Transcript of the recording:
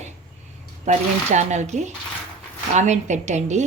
పర్వీన్ ఛానల్కి కామెంట్ పెట్టండి.